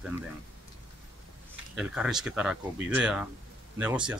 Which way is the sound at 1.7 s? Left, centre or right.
Centre.